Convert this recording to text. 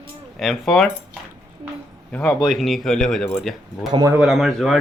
M for? হ'ব, এইখিনি কৰিলে হৈ যাব দিয়া। বহুত সময় হৈ গ'ল আমাৰ যোৱাৰ।